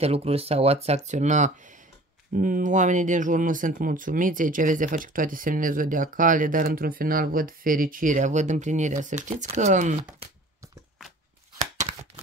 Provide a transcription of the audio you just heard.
Lucruri sau ați acționa. Oamenii din jur nu sunt mulțumiți, aici aveți de face cu toate semnele zodiacale, dar într-un final văd fericirea, văd împlinirea. Să știți că